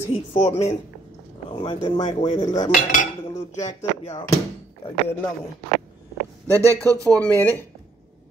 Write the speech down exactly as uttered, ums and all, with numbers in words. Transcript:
Heat for a minute. I don't like that microwave. That microwave looking a little jacked up, y'all. Gotta get another one. Let that cook for a minute.